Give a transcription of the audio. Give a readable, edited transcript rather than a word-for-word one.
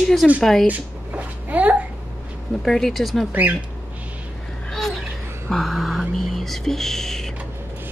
He doesn't bite. The birdie does not bite. Mommy's fish.